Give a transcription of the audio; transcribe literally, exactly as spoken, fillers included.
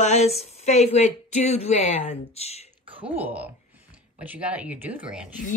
Favorite Dude Ranch. Cool. What you got at your Dude Ranch?